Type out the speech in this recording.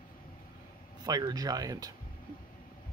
Fire Giant.